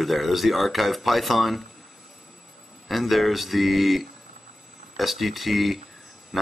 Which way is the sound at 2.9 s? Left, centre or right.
Centre.